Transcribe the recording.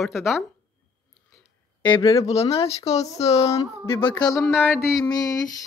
Ortadan. Ebrar'ı bulana aşk olsun. Bir bakalım neredeymiş.